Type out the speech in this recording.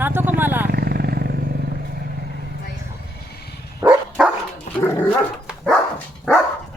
जातो का मला?